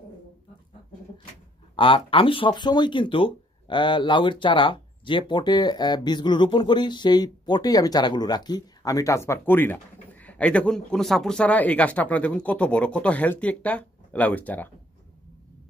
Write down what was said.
আর আমি সবসময় কিন্তু লাউয়ের চারা যে পটে বীজগুলো রোপণ করি সেই পটেই আমি চারাগুলো রাখি, আমি ট্রান্সফার করি না। এই দেখুন, কোনো সাপোর্ট ছাড়া এই গাছটা আপনারা দেখুন কত বড়, কত হেলদি একটা লাউয়ের চারা।